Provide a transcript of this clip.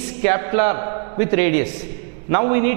Capital R with radius. Now we need